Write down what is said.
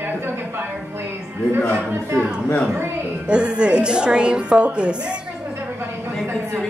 Don't get fired, please. They're not considered members. This is an extreme focus. Merry Christmas, everybody. They consider.